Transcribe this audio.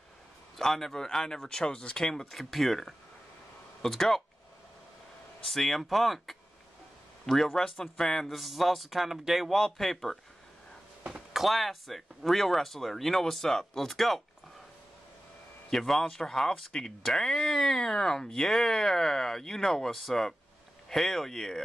I never chose this. Came with the computer. Let's go. CM Punk. Real wrestling fan. This is also kind of gay wallpaper. Classic. Real wrestler. You know what's up. Let's go. Yvonne Strahovski. Damn. Yeah. You know what's up. Hell yeah.